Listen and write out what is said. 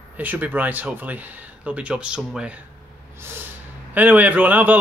It should be bright, hopefully. There'll be jobs somewhere. Anyway, everyone, have a